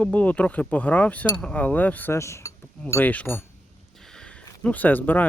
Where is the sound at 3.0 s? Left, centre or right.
Left.